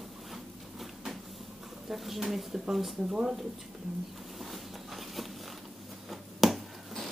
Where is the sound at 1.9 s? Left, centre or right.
Centre.